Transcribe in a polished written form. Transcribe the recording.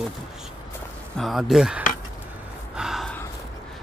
아, 네.